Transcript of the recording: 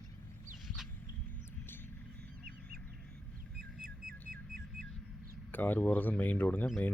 Car போகிறது main ரோடுங்க. Main.